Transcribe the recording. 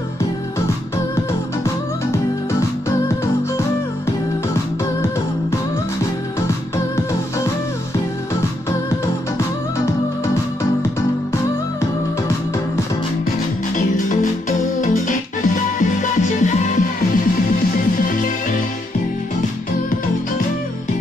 (no speech)